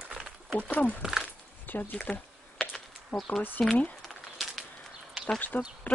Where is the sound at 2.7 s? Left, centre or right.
Centre.